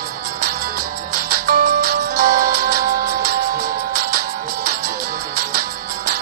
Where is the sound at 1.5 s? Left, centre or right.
Right.